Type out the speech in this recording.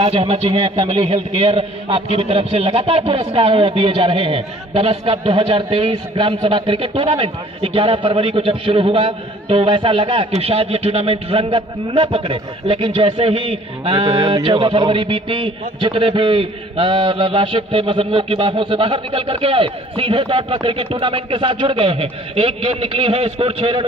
अहमद जी हैं, family health care आपकी भी तरफ से लगातार पुरस्कार दिए जा रहे हैं। दबस कप 2023 ग्राम सभा क्रिकेट टूर्नामेंट 11 फरवरी को जब शुरू हुआ तो वैसा लगा कि शायद ये टूर्नामेंट रंगत न पकड़े, लेकिन जैसे ही 14 फरवरी बीती, जितने भी राशिक थे मजनू की बाहों से बाहर निकल करके आए, सीधे तौर पर क्रिकेट टूर्नामेंट के साथ जुड़ गए हैं। एक गेंद निकली है, स्कोर 6 रन।